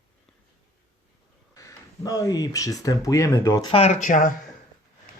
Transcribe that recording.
No i przystępujemy do otwarcia.